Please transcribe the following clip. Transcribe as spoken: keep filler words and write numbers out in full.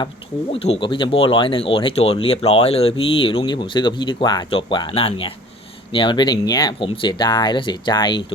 ถูกถูกกับพี่จัมโบ้ร้อยหนึ่งโอนให้โจรเรียบร้อยเลยพี่ลุงนี้ผมซื้อกับพี่ดีกว่าจบกว่านั่นไง เนี่ยมันเป็นอย่างเงี้ยผมเสียดายและเสียใจ